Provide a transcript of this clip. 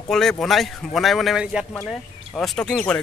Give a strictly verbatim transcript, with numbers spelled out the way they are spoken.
অকলে বনাই বনাই বনাই মানে ইয়াত মানে ষ্টকিং কৰে।